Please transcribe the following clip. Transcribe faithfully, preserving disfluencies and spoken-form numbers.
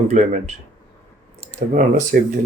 Employment. তারপর আমরা save দিলাম।